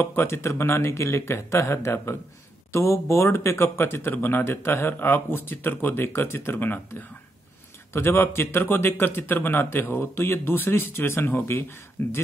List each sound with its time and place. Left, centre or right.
0.0 s speech: left